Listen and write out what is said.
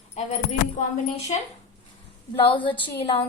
Ever green combination. Blouse వచ్చి ఇలా.